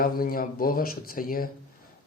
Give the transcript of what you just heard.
Явлення Бога, що це є.